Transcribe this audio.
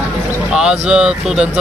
आज तो त्यांचा.